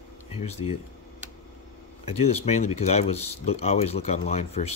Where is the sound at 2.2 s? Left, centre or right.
Centre.